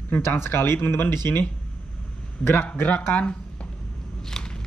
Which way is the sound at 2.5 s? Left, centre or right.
Left.